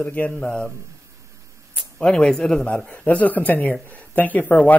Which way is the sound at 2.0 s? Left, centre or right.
Centre.